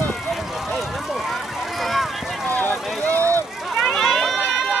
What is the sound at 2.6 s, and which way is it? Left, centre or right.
Vehicle, left.